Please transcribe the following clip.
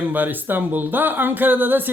Var İstanbul'da. Ankara'da da.